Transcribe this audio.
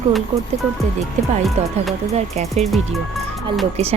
Scroll করতে করতে দেখতে পাই তথাগতদার ক্যাফের ভিডিও আর লোকেশন।